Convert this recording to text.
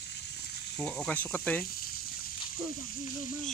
Oke sukete.